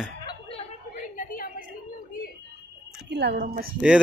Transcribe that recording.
ये।